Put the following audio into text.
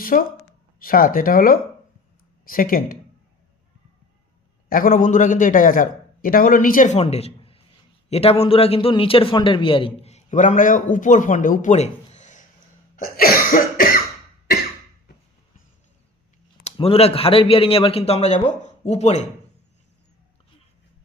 1907, এটা হলো সেকেন্ড। এখনও বন্ধুরা কিন্তু এটাই আছে। আর এটা হলো নিচের ফন্ডের, এটা বন্ধুরা কিন্তু নিচের ফন্ডের বিয়ারিং। এবার আমরা যাব উপর ফন্ডে, উপরে। বন্ধুরা ঘাড়ের বিয়ারিং এবার কিন্তু আমরা যাব উপরে।